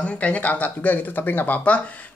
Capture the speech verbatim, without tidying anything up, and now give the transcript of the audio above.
Kayaknya keangkat juga gitu, tapi nggak apa-apa.